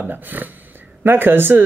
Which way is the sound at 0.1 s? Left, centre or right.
Right.